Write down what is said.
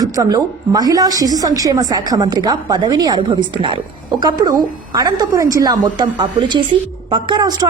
ప్రభుత్వంలో మహిళా శిశు సంక్షేమ శాఖ మంత్రిగా పదవిని అనుభవిస్తున్నారు. ఒకప్పుడు అనంతపురం జిల్లా మొత్తం అప్పులు చేసి పక్క రాష్ట్రాల